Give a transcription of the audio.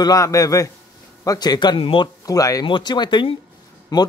Loa BV. Bác chỉ cần một cục đẩy, một chiếc máy tính, một.